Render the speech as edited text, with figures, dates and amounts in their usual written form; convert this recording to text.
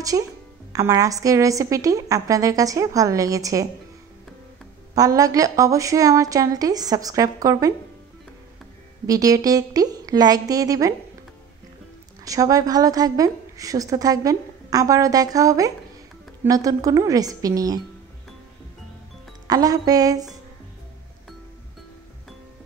করছি আমার আজকের রেসিপিটি আপনাদের কাছে ভালো লেগেছে। ভালো লাগলে অবশ্যই আমার চ্যানেলটি সাবস্ক্রাইব করবেন, ভিডিওটি একটি লাইক দিয়ে দিবেন। সবাই ভালো থাকবেন, সুস্থ থাকবেন। আবারও দেখা হবে নতুন কোনো রেসিপি নিয়ে। আল্লাহ হাফেজ।